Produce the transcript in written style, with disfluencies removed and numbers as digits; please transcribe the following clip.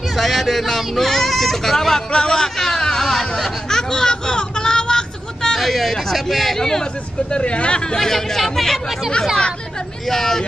Saya ada Namnung, si tukang pelawak, pelawak. Aku pelawak skuter. Oh iya, ini siapa ya? Kamu masih skuter ya? Bukan siapa-siapa ya, bukan siapa-siapa. Iya.